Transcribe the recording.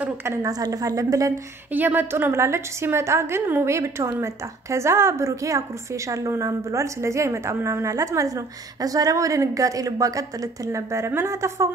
ጥሩ ቀን እናሳልፋለን ብለን እየመጡ ነው ብላለች። ሲመጣ ግን ሙቤ ብቻውን መጣ። ከዛ ብሩኬ አኩርፌሻለሁ ምናምን ብሏል። ስለዚህ አይመጣም ምናምን አላት ማለት ነው። እሷ ደግሞ ወደ ንጋጤ ልቧ ቀጥ ልትል ነበረ። ምን አጠፋው?